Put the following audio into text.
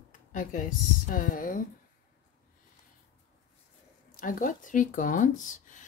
Okay, so I got three cards.